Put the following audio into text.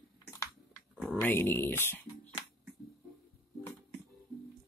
Mayonnaise.